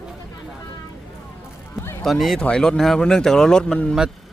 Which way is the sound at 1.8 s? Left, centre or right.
Left.